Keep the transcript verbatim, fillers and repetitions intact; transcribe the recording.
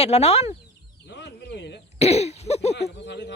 แล้วนอน นอนไม่รู้นี่แหละลุกขึ้นมากับภาษา